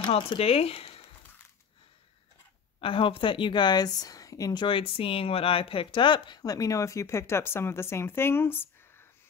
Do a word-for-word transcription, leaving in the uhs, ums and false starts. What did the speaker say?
Haul today. I hope that you guys enjoyed seeing what I picked up. Let me know if you picked up some of the same things.